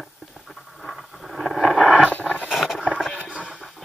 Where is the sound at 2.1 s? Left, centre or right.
Left.